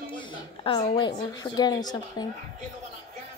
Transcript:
Oh, wait, we're forgetting something.